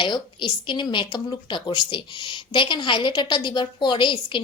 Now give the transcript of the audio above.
স্কিনে মেকআপ লুকটা করছি। দেখেন হাইলাইটারটা দিবার পরে স্কিন।